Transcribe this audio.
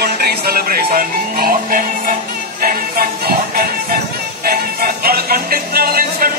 Celebration.